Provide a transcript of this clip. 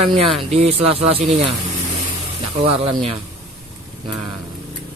Lemnya di sela-sela sininya, nggak keluar lemnya. Nah.